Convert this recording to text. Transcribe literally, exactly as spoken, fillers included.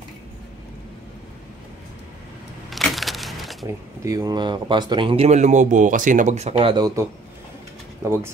Okay, ito yung uh, capacitor niya. Hindi naman lumobo kasi nabagsak nga daw to. Nabagsak.